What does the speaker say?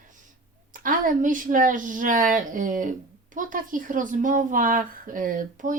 Ale myślę, że po takich rozmowach, po